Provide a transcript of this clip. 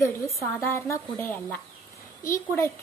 ഇതൊരു സാധാരണ കുടയല്ല. ഈ കുടയ്ക്ക്.